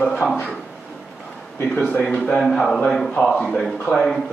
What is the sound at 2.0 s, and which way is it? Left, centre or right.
A man's voice, centre.